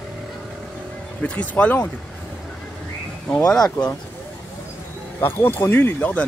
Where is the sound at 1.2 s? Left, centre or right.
Centre.